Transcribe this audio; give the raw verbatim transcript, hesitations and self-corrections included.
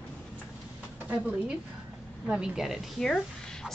I believe. Let me get it here.